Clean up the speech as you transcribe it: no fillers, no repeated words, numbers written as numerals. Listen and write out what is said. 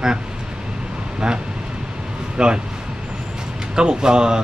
Ha. Đó. Rồi có một.